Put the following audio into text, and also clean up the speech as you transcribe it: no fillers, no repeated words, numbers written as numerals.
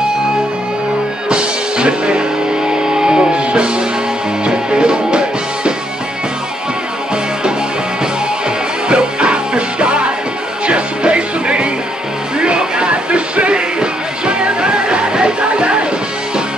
Take me, oh, take me, take me away. Look at the sky, just a place for me. Look at the sea, swimming.